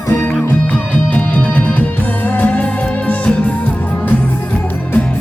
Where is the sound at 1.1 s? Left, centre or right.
Left.